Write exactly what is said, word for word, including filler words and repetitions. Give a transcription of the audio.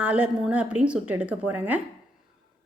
நாலு மூணு அப்படின்னு சுட்டு எடுக்க போகிறேங்க.